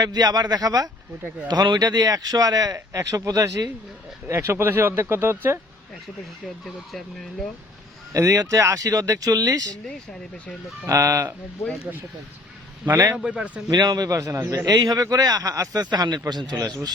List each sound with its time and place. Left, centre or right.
0.0 s a man's voice: right
1.5 s speech: right
4.3 s speech: right
8.1 s speech: right
10.8 s speech: right
13.1 s speech: centre
13.7 s speech: right
15.9 s a man's voice: right
16.6 s a man's voice: right